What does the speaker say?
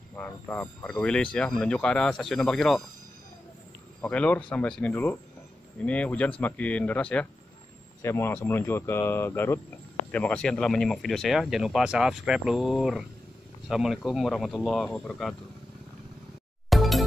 Mantap, Argo Wilis ya, menuju ke arah stasiun Lebak Jero. Oke lur, sampai sini dulu. Ini hujan semakin deras ya. Saya mau langsung meluncur ke Garut. Terima kasih yang telah menyimak video saya. Jangan lupa subscribe lur. Assalamualaikum warahmatullahi wabarakatuh.